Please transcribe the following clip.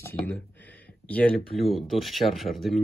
Пластилина. Я леплю Dodge Charger.